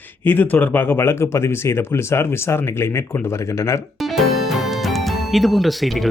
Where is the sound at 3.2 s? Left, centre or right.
Left.